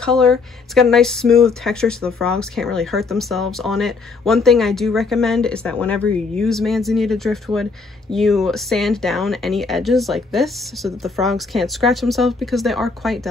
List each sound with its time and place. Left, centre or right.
0.0 s speech: centre